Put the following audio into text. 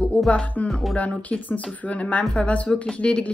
Beobachten oder Notizen zu führen. In meinem Fall war es wirklich lediglich